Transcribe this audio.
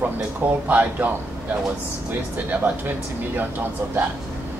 From the coal pile dump that was wasted, about 20 million tons of that.